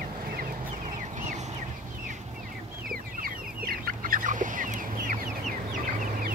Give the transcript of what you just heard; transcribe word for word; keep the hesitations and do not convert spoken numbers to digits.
(no speech)